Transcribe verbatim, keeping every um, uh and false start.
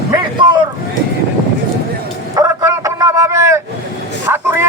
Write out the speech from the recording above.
মৃত্যুর পরিকল্পনাভাবে হাতুড়ি।